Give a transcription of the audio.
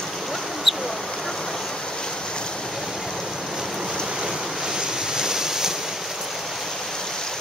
Welcome to our.